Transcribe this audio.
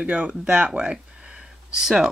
To go that way. So.